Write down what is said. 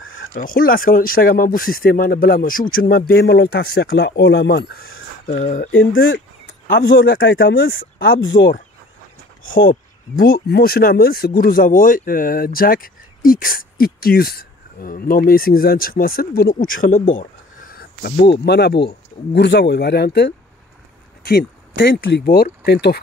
Xullas kalom, ishlaganman, bu sistemani bilaman. Shu uchun man bemalol tavsiya qila olaman. Endi обзор ga qaytamiz. Обзор. Xo'p, bu mashinamiz грузовой JAC X200, nomi esingizdan chiqmasin. Buni 3 xili bor. Bu mana bu грузовой varianti. Keyin tentlik bor, тентовка.